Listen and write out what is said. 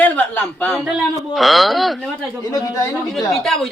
লাম্পা। Handle আনো বো। ইনো কিতা, ইনো কিতা? কিতা বই?